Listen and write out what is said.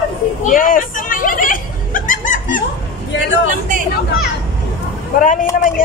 Yes. Yellow lang, te. Marami naman yan.